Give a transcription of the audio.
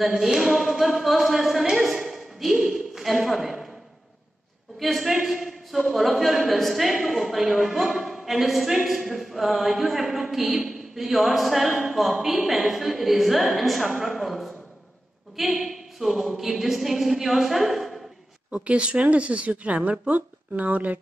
The name of our first lesson is the alphabet. Okay students, so all of you are requested to open your book, and students, you have to keep yourself copy, pencil, eraser and sharpener also. Okay, so keep these things with yourself. Okay student, this is your grammar book. Now let